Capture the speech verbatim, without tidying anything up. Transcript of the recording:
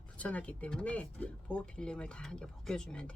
붙여놨기 때문에 보호 필름을 다 이제 벗겨주면 돼요.